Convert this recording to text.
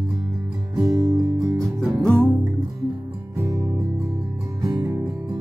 The moon.